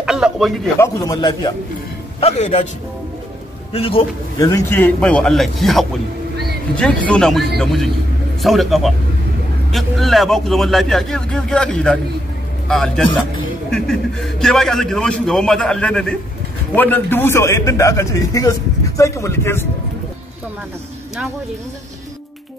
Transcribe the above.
Allah Ubangiji ya baku zaman lafiya. Haka ya dace. Kin ji ko? Yanzu ke baiwa Allah ki haƙuri. Ki je ki zauna da mijinki sau da ƙafa. In Allah ya baku zaman lafiya, ke za ki ji daɗi a aljanna. Ke ba ki son ki zama shugaban matan aljanna ne? Wannan 70,000 ɗin da aka ce sai ki mulke su. To malam, na gode ni zan.